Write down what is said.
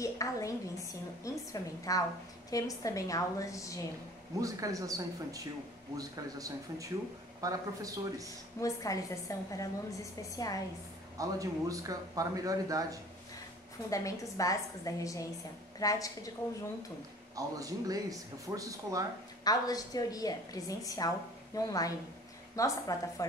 E além do ensino instrumental, temos também aulas de musicalização infantil para professores, musicalização para alunos especiais, aula de música para melhor idade, fundamentos básicos da regência, prática de conjunto, aulas de inglês, reforço escolar, aulas de teoria presencial e online. Nossa plataforma.